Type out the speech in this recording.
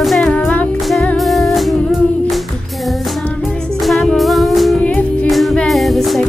Been locked out of the room because I'm clap along if you've ever.